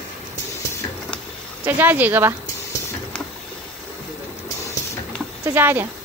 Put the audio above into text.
再加几个吧，再加一点。